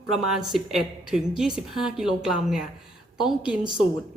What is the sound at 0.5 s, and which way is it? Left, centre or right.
A woman's voice, centre.